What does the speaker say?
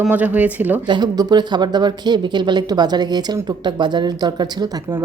মজা হয়েছিল। যাই হোক, দুপুরে খাবার দাবার খেয়ে বিকেলবেলা একটু বাজারে গিয়েছিলাম, টুকটাক বাজারের দরকার ছিল। তাকিমার।